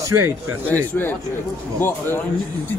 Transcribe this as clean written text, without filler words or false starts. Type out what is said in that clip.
Suède, per Suède. Suède. Bon, une petite.